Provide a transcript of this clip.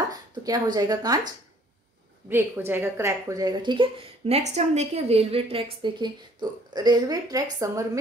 तो क्या हो जाएगा, कांच ब्रेक हो जाएगा, क्रैक हो जाएगा, ठीक है। नेक्स्ट हम देखें रेलवे ट्रैक्स देखें तो railway track summer में।